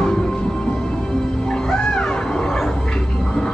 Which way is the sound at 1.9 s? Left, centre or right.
Centre.